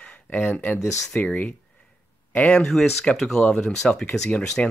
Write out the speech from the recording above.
and this theory, and who is skeptical of it himself because he understands